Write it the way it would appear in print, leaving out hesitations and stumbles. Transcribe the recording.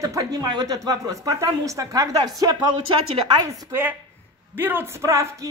Поднимаю этот вопрос? Потому что когда все получатели АСП берут справки,